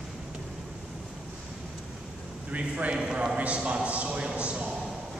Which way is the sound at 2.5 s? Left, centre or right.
Right.